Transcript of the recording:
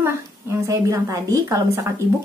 Yang saya bilang tadi, kalau misalkan ebook.